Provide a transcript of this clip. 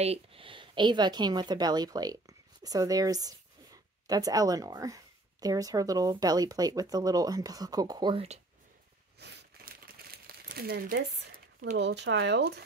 Ava came with a belly plate. So that's Eleanor. There's her little belly plate with the little umbilical cord. And then this little child.